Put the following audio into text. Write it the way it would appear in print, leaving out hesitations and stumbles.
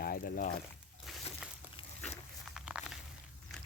ายตลอด